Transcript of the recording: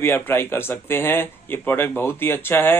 भी आप ट्राई कर सकते हैं। ये प्रोडक्ट बहुत ही अच्छा है।